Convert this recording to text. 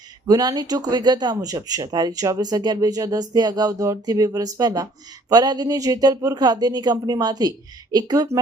ગુનાની ટૂંક વિગત આ મુજબ છે. તારીખ 24/11/2010થી અગાઉ 1.5થી 2 વર્ષ પહેલા ફરિયાદીની જેતલપુર ખાતેની કંપનીમાંથી ઇક્વિપમેન્ટ.